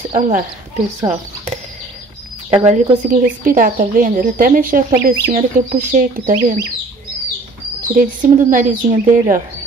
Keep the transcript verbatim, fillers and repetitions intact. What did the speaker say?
Olha lá, pessoal. Agora ele conseguiu respirar, tá vendo? Ele até mexeu a cabecinha na hora que eu puxei aqui, tá vendo? Tirei de cima do narizinho dele, ó.